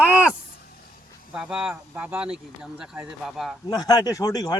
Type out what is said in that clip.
বাবা, বাবা নাকি গাঞ্জা খায় যে বাবা? না, এটা সঠিক হয়।